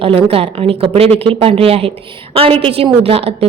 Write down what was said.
अलंकार आणि कपडे देखील पांढरे आहेत आणि तिची मुद्रा अत्यंत.